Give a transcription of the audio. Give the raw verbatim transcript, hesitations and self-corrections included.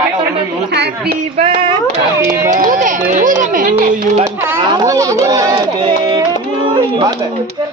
Happy birthday. Happy birthday to you. Happy birthday to you.